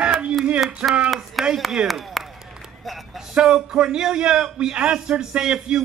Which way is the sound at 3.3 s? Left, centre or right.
Centre.